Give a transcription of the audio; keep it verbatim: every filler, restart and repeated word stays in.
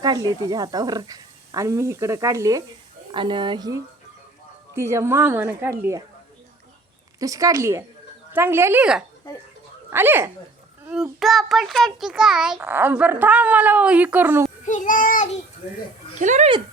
काढली तिच्या हातावर आणि मी इकडं काढली आणि ही तिच्या मामानं काढली आहे. कशी काढली आहे? चांगली आली का? आली? काय? बरं थांब, मला ही करून खिलाडी. खिलारी.